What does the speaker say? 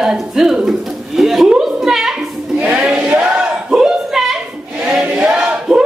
Do. Yeah. Who's next? Who's next? Who's